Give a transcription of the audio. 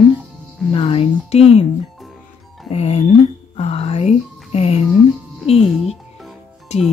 19. N I N E T.